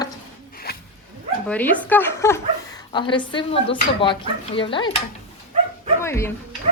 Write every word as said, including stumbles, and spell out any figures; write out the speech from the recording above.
Боріска агресивно до собаки. Уявляєте? Ой він.